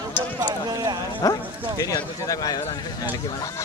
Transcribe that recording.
फेरि अर्को त्यताको आयो होला नि, हामीले के भन्नु।